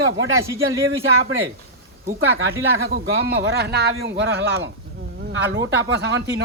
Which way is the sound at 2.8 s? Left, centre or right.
Right.